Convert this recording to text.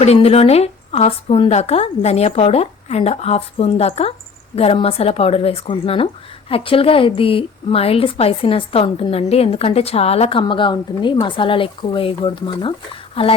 ఇప్పుడు ఇందులోనే half spoon దాకా ధనియా powder and half spoon దాకా గరం మసాలా పౌడర్ వేసుకుంటున్నాను. యాక్చువల్గా ఇది మైల్డ్ స్పైసీనెస్తో ఉంటుందండి, ఎందుకంటే చాలా కమ్మగా ఉంటుంది. మసాలాలు ఎక్కువ వేయకూడదు మనం. అలా.